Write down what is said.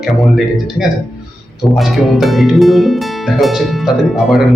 কেমন লেগেছে, ঠিক আছে? তো আজকের মতো এইটুকুই রইল, দেখা হচ্ছে খুব তাড়াতাড়ি আবার।